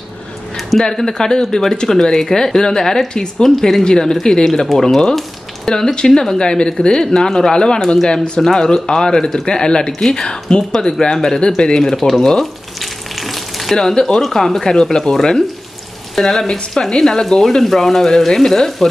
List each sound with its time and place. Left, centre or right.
0.6 s a sound: centre
0.8 s speech: centre
4.5 s speech: centre; by 11.8 s left
11.8 s frying: centre
13.7 s speech: centre